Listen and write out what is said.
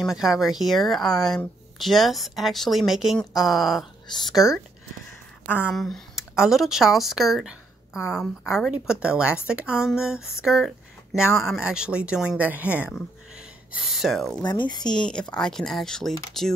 McKiver here. I'm just actually making a skirt, a little child skirt. I already put the elastic on the skirt. Now I'm actually doing the hem. So let me see if I can actually do